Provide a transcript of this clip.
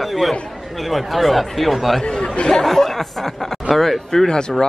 Really went through. How's that feel, bud? All right, food has arrived.